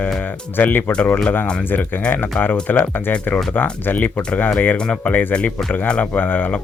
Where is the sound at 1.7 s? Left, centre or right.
Left.